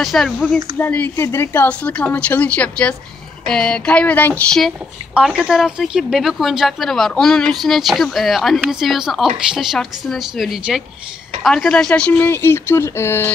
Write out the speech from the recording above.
Arkadaşlar, bugün sizlerle birlikte direkte asılı kalma challenge yapacağız. Kaybeden kişi arka taraftaki bebek oyuncakları var. Onun üstüne çıkıp anneni seviyorsan alkışla şarkısını söyleyecek. Arkadaşlar, şimdi ilk tur.